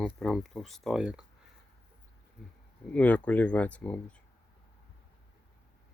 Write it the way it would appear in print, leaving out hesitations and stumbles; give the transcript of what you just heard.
Прям товста, як, ну, як олівець, мабуть.